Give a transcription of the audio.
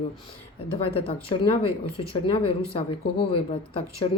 Давайте так, чорнявий, ось у чорнявий, русявий. Кого вибрати? Так, чорнявий.